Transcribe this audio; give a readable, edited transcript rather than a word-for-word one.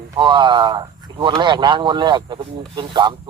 เพราะว่าเป็นงวดแรกนะ งวดแรกแต่เป็นสาม